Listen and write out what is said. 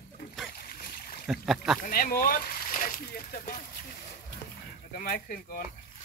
ไปไหนหมด เอาต้นไม้ขึ้นก่อน